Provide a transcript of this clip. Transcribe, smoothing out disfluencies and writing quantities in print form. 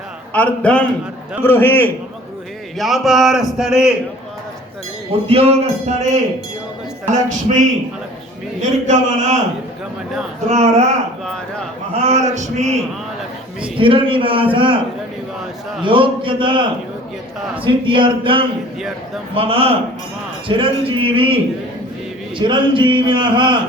అర్ధం గృహే వ్యాపారస్థలే ఉద్యోగస్థలే లక్ష్మీ నిర్గమన ద్వారా మహాలక్ష్మి స్థిర నివాస యోగ్యత సిద్ధ్యర్థం మమ చిరంజీవి చిరంజీవినః.